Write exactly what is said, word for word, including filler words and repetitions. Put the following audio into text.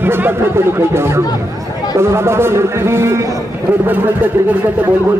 खेलते नहीं खेलते होंगे। तो मैं बता दूं, लड़की भी फुटबॉल खेलते, क्रिकेट खेलते, वॉलीबॉल।